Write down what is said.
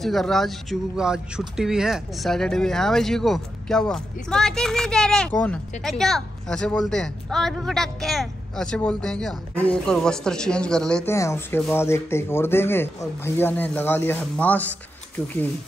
कर रहा आज चीकू का आज छुट्टी भी है, सैटरडे भी है। हाँ भाई चीकू क्या हुआ? माचिस नहीं दे रहे। कौन? ऐसे बोलते हैं? और भी पटाखे हैं। ऐसे बोलते हैं क्या? एक और वस्त्र चेंज कर लेते हैं, उसके बाद एक टेक और देंगे। और भैया ने लगा लिया है मास्क, क्योंकि।